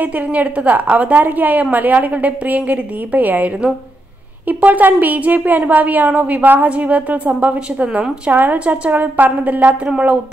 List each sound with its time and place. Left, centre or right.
0.0 s a woman's voice: right